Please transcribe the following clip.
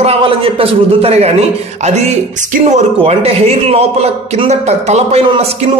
రావాలని చెప్పేసి రుద్దుతారు. కానీ అది స్కిన్ వరకు, అంటే హెయిర్ లోపల కింద తలపైన ఉన్న స్కిన్.